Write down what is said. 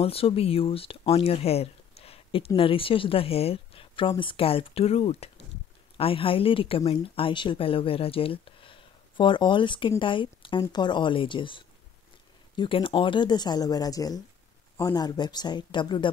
Also be used on your hair. It nourishes the hair from scalp to root. I highly recommend iShilp Aloe Vera Gel for all skin type and for all ages. You can order this aloe vera gel on our website www.